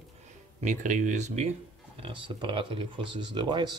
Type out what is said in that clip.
Micro USB separately for this device.